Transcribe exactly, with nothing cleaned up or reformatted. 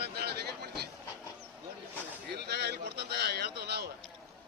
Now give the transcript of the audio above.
ಇಲ್ಲಿ ತಗ, ಇಲ್ಲಿ ಕೊಡ್ತಾನ ತಗ, ಹೇಳ್ತಾವ ನಾವು.